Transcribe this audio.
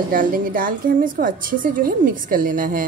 डाल देंगे। डाल के हमें इसको अच्छे से जो है मिक्स कर लेना है।